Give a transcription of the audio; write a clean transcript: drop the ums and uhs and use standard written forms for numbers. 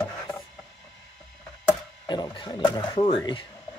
And I'm kind of in a hurry.